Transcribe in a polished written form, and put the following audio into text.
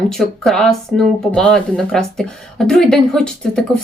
Чи красну помаду накрасити, а другий день хочеться тако.